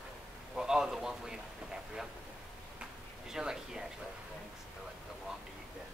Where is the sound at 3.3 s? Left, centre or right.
Centre.